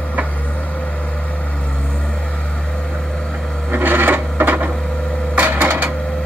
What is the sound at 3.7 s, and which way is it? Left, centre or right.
Printer, right.